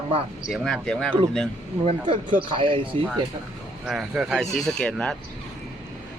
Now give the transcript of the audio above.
บ้าน เตรียมงานเตรียมงานวันที่1 มันก็เครือข่ายไอ้สีเกตนะ เครือข่ายศรีสะเกษนะ